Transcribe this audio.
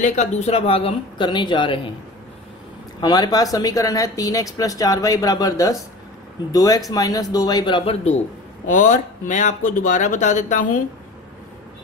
का दूसरा भाग हम करने जा रहे हैं। हमारे पास समीकरण है 3x plus 4y बराबर 10, 2x minus 2y बराबर 2। और मैं आपको दोबारा बता देता हूं।